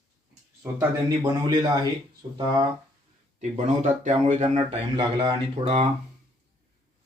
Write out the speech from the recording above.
स्वतः त्यांनी बनवलेलं आहे, स्वतः ते बनवतात, त्यामुळे त्यांना टाईम लागला आणि थोडा.